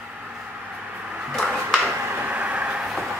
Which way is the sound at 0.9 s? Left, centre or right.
Right.